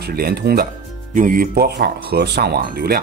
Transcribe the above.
是联通的，用于拨号和上网流量。